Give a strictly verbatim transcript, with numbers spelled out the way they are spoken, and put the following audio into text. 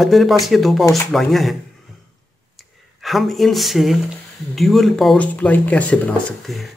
आज मेरे पास ये दो पावर सप्लाइयाँ हैं, हम इनसे dual power supply कैसे बना सकते हैं।